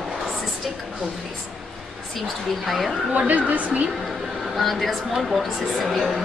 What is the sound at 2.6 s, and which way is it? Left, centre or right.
Speech, centre.